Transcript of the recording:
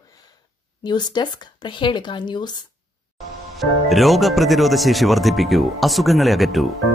News desk, Prahelika news. രോഗപ്രതിരോധ ശേഷി വർദ്ധിപ്പിക്കൂ, അസുഖങ്ങളെ അകറ്റൂ.